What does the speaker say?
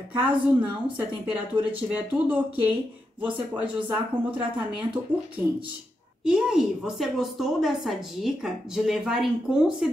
Caso não, se a temperatura estiver tudo ok, você pode usar como tratamento o quente. E aí, você gostou dessa dica de levar em consideração?